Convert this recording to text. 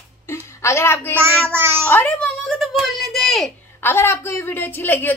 अगर आपको ये अरे मम्मा को तो बोलने दे। अगर आपको ये वीडियो अच्छी लगी हो।